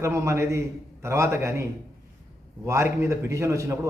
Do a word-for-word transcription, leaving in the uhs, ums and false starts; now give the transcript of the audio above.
క్రమం అనేది తర్వాత కానీ వారికి మీద పిటిషన్ వచ్చినప్పుడు.